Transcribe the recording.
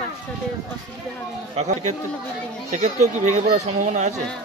বাচ্চাদের অসুবিধা হবে না। সেক্ষেত্রেও কি ভেঙে পড়ার সম্ভাবনা আছে? হ্যাঁ।